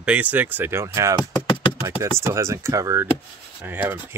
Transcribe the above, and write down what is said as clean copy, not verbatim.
Basics. I don't have, like, that still hasn't covered. I haven't painted.